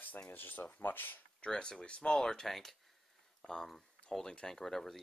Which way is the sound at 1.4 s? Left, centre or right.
Centre.